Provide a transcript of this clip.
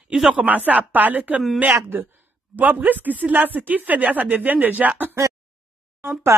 Ils ont commencé à parler que merde. Bobrisky ici, là, ce qui fait déjà, ça devient déjà.